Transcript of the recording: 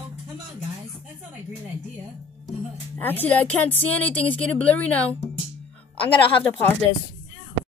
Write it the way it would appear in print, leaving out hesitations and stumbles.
Oh, come on, guys. That's not a great idea. Actually, I can't see anything. It's getting blurry now. I'm gonna have to pause this.